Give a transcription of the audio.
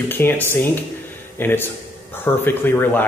You can't sink, and it's perfectly relaxed.